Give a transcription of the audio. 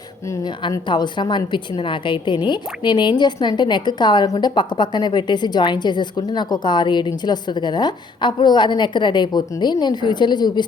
అంత అవసరం అనిపించింది నాకైతేని. నేను ఏం చేస్తున్నా అంటే నెక్ కావాలనుకుంటే పక్క పక్కనే పెట్టేసి జాయిన్ చేసేసుకుంటే నాకు ఒక 6-7 ఇంచులు వస్తుంది కదా, అప్పుడు అది నెక్ రెడీ అయిపోతుంది. నేను ఫ్యూచర్లో చూపిస్తాను.